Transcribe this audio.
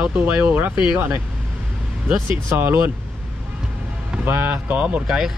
Autobiography các bạn này, rất xịn sò luôn. Và có một cái.